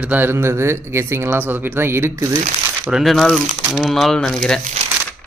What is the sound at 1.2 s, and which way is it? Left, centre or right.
Speech, right.